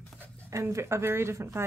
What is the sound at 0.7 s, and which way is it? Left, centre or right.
Speech, right.